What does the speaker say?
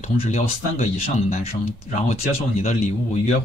同时撩3个以上的男生，然后接受你的礼物约。